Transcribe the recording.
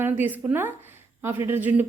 తీసుకున్న half litre జున్ను.